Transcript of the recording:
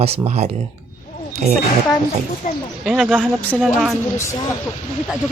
Mas mahal. Kaya ingat po kayo. Eh, naghahanap sila ng ano.